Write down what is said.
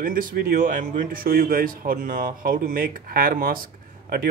In this video I am going to show you guys on how to make hair mask at your